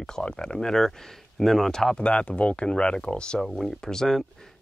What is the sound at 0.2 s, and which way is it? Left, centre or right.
Speech, centre.